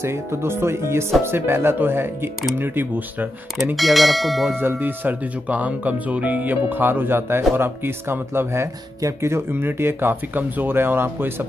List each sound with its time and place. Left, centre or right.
0.0 s speech: right
3.7 s speech: centre
4.6 s speech: right